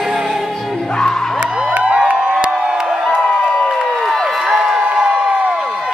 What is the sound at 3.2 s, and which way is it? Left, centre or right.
Crowd, centre.